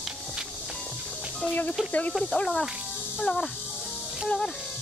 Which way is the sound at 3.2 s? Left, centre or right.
Centre.